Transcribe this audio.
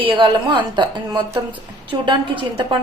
తీయగలమో అంత. మొత్తం చూడడానికి చింతపండు.